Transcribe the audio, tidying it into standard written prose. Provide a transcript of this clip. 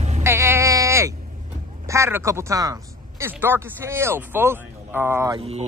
Hey, hey, hey, hey. Pat it a couple times. It's dark as hell, folks. Oh, yeah.